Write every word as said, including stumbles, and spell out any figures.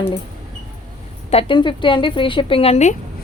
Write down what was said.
అండి. Thirteen fifty అండి, free shipping అండి.